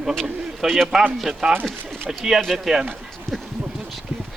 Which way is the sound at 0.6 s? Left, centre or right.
Centre.